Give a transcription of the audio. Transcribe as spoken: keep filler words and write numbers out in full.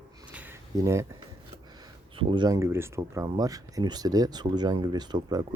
Yine solucan gübresi toprağım var. En üstte de solucan gübresi toprağı.